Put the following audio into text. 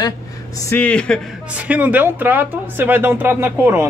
Se não der um trato, você vai dar um trato na corona.